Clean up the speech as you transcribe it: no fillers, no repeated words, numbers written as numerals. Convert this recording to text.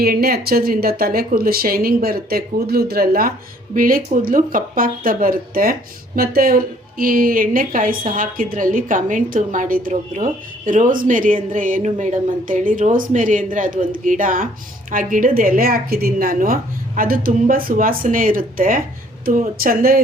ಎಣ್ಣೆ ಹಚ್ಚೋದ್ರಿಂದ ತಲೆ ಕೂದಲು ಶೈನಿಂಗ್ ಬರುತ್ತೆ, ಕೂದಲುದ್ರಲ್ಲ ಬಿಳಿ ಕೂದಲು ಕಪ್ಪಾಗ್ತಾ ಬರುತ್ತೆ. ಮತ್ತು ಈ ಎಣ್ಣೆ ಕಾಯಿ ಸಹ ಹಾಕಿದ್ರಲ್ಲಿ ಕಮೆಂಟ್ ಮಾಡಿದ್ರೊಬ್ಬರು, ರೋಸ್ಮೆರಿ ಅಂದರೆ ಏನು ಮೇಡಮ್ ಅಂತೇಳಿ. ರೋಸ್ಮೆರಿ ಅಂದರೆ ಅದು ಒಂದು ಗಿಡ, ಆ ಗಿಡದ ಎಲೆ ಹಾಕಿದ್ದೀನಿ ನಾನು. ಅದು ತುಂಬ ಸುವಾಸನೆ ಇರುತ್ತೆ, ಚೆಂದ.